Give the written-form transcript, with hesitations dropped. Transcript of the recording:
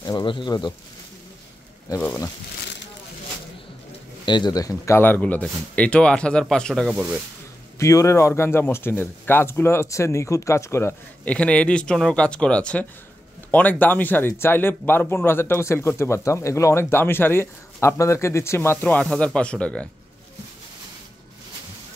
এভাবে কি করে দাও, এভাবে না। এই যে দেখেন কালারগুলো দেখেন, এটাও 8500 টাকা পড়বে। পিওরের অর্গানজা মসলিনের কাজগুলো হচ্ছে নিখুঁত কাজ করা, এখানে এডি স্টোনেরও কাজ করা আছে। অনেক দামি শাড়ি, চাইলে 12-15 হাজার টাকা সেল করতে পারতাম। এগুলো অনেক দামি শাড়ি, আপনাদেরকে দিচ্ছি মাত্র 8500 টাকায়।